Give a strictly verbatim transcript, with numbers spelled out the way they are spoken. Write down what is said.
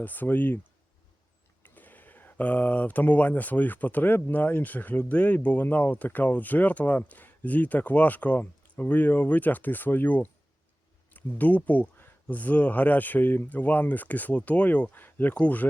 Свої е, втамування своїх потреб на інших людей, бо вона от така от жертва, їй так важко ви- витягти свою дупу з гарячої ванни з кислотою, яку вже.